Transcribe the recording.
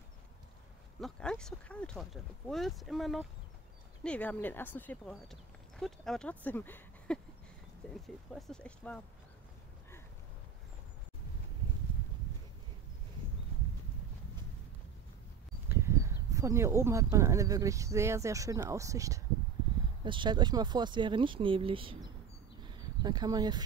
Noch gar nicht so kalt heute, obwohl es immer noch... Nee, wir haben den 1. Februar heute. Gut, aber trotzdem, den Februar ist es echt warm. Von hier oben hat man eine wirklich sehr, sehr schöne Aussicht. Jetzt stellt euch mal vor, es wäre nicht neblig. Dann kann man hier